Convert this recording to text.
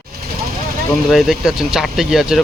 বন্ধুরা এই দেখতে পাচ্ছেন চারটে গিয়ার।